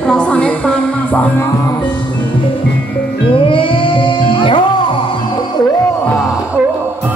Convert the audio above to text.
Rasane panas. Panas. Yo. Oh. Oh.